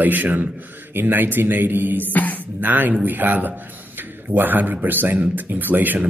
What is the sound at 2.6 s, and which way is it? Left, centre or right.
Speech, right.